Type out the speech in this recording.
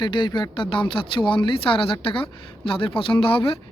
Teddy এই পেয়ারটার দাম চাচ্ছি অনলি 4000 টাকা। যাদের পছন্দ হবে।